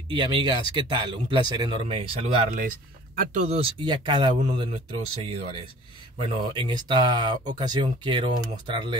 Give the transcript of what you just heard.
Y amigas, ¿qué tal? Un placer enorme saludarles a todos y a cada uno de nuestros seguidores. Bueno, en esta ocasión quiero mostrarles.